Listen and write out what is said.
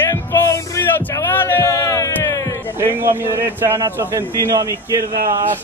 ¡Tiempo! ¡Un ruido, chavales! Tengo a mi derecha a Nacho Argentino, a mi izquierda a